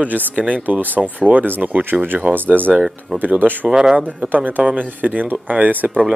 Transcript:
Eu disse que nem tudo são flores no cultivo de rosa deserto no período da chuvarada, eu também estava me referindo a esse problema.